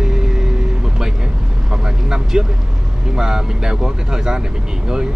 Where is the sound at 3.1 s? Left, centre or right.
Centre.